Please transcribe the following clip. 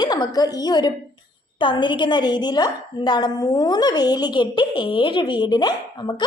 നമുക്ക് ഈ ഒരു തന്നിരിക്കുന്ന രീതിയിൽ എന്താണ് 3 വേലി കെട്ടി 7 വീടിനെ നമുക്ക്.